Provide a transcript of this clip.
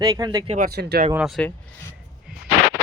তো এখানে দেখতে পাচ্ছেন ড্রাগন আছে।